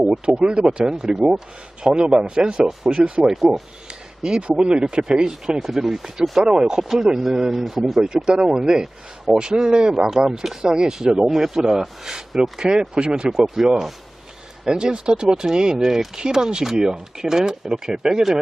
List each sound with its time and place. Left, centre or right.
0.3 s speech: right
0.9 s speech: centre
3.2 s speech: centre
3.8 s a sound: right
4.4 s speech: right
5.3 s speech: centre
6.8 s speech: centre
8.1 s speech: centre
12.4 s speech: centre